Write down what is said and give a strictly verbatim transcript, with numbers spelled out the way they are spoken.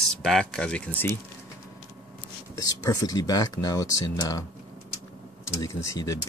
Back, as you can see, it's perfectly back. Now it's in, uh, as you can see, the